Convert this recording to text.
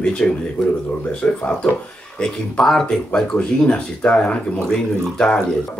Invece quello che dovrebbe essere fatto è che in parte qualcosina si sta anche muovendo in Italia.